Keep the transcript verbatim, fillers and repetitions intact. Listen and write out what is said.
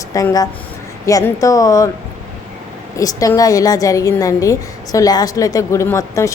ఇష్టంగా ఎంతో ఇష్టంగా ఇలా జరిగిందండి. సో లాస్ట్లో అయితే గుడి మొత్తం.